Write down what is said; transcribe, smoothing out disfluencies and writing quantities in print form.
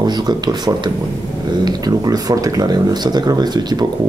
Au jucători foarte buni. Lucrurile foarte clare. Universitatea Craiova este o echipă cu